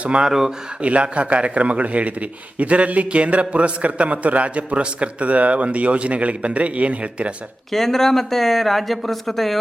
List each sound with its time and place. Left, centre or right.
0.3 s speech: centre
0.8 s a man's voice: right
7.7 s speech: centre